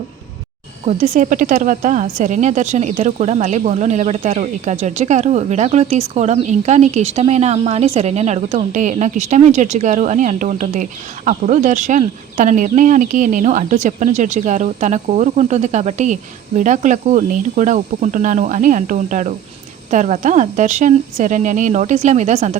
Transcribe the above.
కొద్దిసేపటి తర్వాత శరణ్య, దర్శన్ ఇద్దరు కూడా మళ్ళీ బోన్లో నిలబెడతారు. ఇక జడ్జి గారు విడాకులు తీసుకోవడం ఇంకా నీకు ఇష్టమేనా అమ్మా అని శరణ్యని అడుగుతూ ఉంటే నాకు ఇష్టమే జడ్జి గారు అని అంటూ ఉంటుంది. అప్పుడు దర్శన్ తన నిర్ణయానికి నేను అడ్డు చెప్పను జడ్జి గారు, తన కోరుకుంటుంది కాబట్టి విడాకులకు నేను కూడా ఒప్పుకుంటున్నాను అని అంటూ ఉంటాడు. తర్వాత దర్శన్ శరణ్యని నోటీసుల మీద సంతకం.